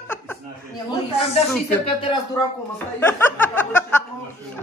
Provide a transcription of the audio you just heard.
Не, ну когда 65-й раз дураком остаешься, я больше не могу.